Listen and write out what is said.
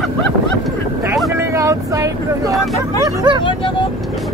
Dangling outside.